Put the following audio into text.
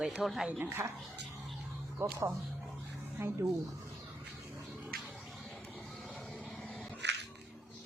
วยเท่าไหร่นะคะ ก็ขอ ให้ดู